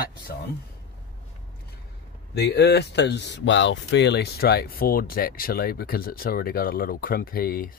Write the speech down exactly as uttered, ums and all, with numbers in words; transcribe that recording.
Lights on. The earth is, well, fairly straightforward actually, because it's already got a little crimpy.